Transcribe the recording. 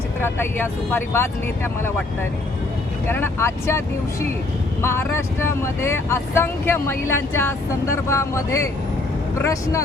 चित्राताई या सुपारीबाज नेत्या मला वाटत आहेत, कारण आजच्या दिवशी महाराष्ट्रामध्ये असंख्य महिलांच्या संदर्भामध्ये प्रश्न.